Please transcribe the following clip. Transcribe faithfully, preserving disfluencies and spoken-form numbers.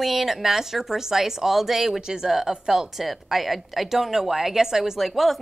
Master Precise All Day, which is a, a felt tip. I, I, I don't know why. I guess I was like, well, if